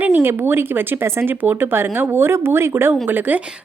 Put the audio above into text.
நீங்கள் பூரிக்கு வச்சு பிசைஞ்சு போட்டு பாருங்கள். ஒரு பூரி கூட உங்களுக்கு